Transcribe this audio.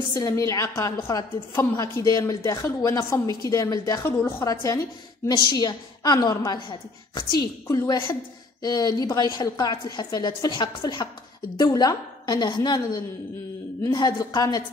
نفس الملعقه، الأخرى فمها كي داير من الداخل وأنا فمي كي داير من الداخل، والاخرى تاني ماشي anormal. هذه أختي كل واحد اللي بغى يحل قاعة الحفلات في الحق الدولة. أنا هنا من هذه القناة.